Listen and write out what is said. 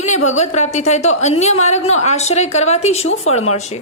ભગવત પ્રાપ્તિ થાય તો અન્ય માર્ગનો આશ્રય કરવાથી શું ફળ મળશે?